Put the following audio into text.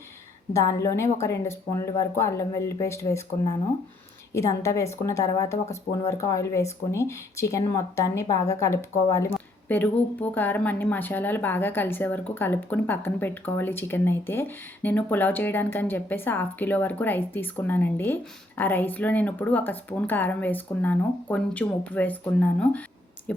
దానిలోనే ఒక 2 స్పూన్ల వరకు అల్లం వెల్లుల్లి పేస్ట్ వేసుకున్నాను. ఇదంతా వేసుకున్న తర్వాత ఒక స్పూన్ వరకు ఆయిల్ వేసుకుని చికెన్ మొత్తాన్ని బాగా కలుపుకోవాలి. పెరుగు, ఉప్పు, కారం అన్ని మసాలాలు బాగా కలిసే వరకు కలుపుకుని పక్కన పెట్టుకోవాలి. చికెన్ అయితే నేను పులావ్ చేయడానికి అని చెప్పేసి హాఫ్ కిలో వరకు రైస్ తీసుకున్నానండి. ఆ రైస్లో నేను ఇప్పుడు ఒక స్పూన్ కారం వేసుకున్నాను, కొంచెం ఉప్పు వేసుకున్నాను.